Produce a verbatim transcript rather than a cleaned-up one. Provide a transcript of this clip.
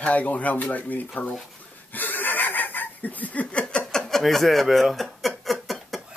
Tag on here, I'm be like Minnie Pearl. What you said, Bill?